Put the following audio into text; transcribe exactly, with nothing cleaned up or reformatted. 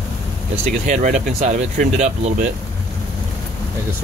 Gotta stick his head right up inside of it. Trimmed it up a little bit. I just